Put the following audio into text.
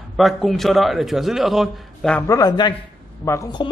Và cùng chờ đợi để chuyển dữ liệu thôi, làm rất là nhanh mà cũng không.